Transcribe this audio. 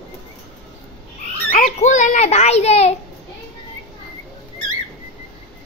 আরে খুলে নাই বাইরে।